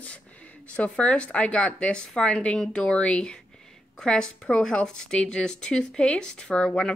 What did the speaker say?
So first I got this Finding Dory Crest ProHealth Stages toothpaste for one of